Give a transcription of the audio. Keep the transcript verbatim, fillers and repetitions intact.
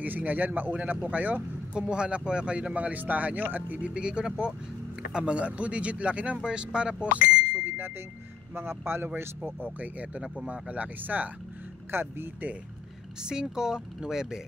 Gising na dyan, mauna na po kayo. Kumuha na po kayo ng mga listahan nyo at ibibigay ko na po ang mga two-digit lucky numbers para po sa masusugid nating mga followers po. Okay, eto na po mga kalaki sa Cavite, five nine.